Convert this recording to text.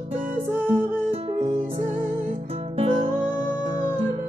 Tes heures épuisées.